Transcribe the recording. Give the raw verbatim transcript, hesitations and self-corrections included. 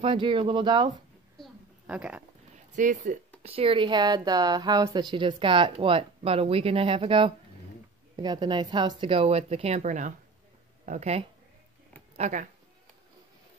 Find you your little dolls? Yeah. Okay. See, she already had the house that she just got, what, about a week and a half ago? Mm-hmm. We got the nice house to go with the camper now. Okay? Okay.